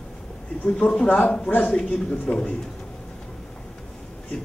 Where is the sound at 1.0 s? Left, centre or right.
Left.